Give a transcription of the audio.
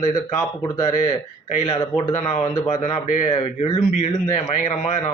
இதை காப்பு கொடுத்தாரு கையில், அதை போட்டு தான் நான் வந்து பார்த்தேன்னா அப்படியே எழும்பி எழுந்தேன் பயங்கரமாக. நான்.